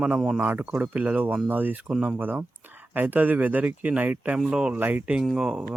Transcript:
మనము నాటుకోడి పిల్లలు 100 తీసుకున్నాం కదా. అయితే అది వెదర్కి నైట్ టైంలో లైటింగ్.